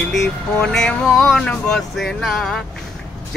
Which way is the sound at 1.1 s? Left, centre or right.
Centre.